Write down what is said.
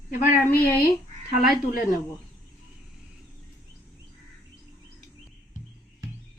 এবার আমি এই থালায় তুলে নেব।